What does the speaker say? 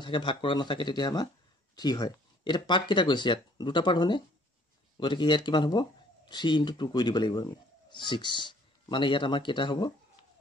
নাথাকে, ভাগ কৰা নাথাকে, তেতিয়া আমাৰ থ্ৰী হয়। এতিয়া পাৰ্ট কেইটা কৈছে? ইয়াত দুটা পাৰ্ট হয়নে? গতিকে ইয়াত কিমান হ'ব? 3 ইণ্টু 2 কৰি দিব লাগিব আমি, 6। মানে ইয়াত আমাৰ কেইটা হ'ব?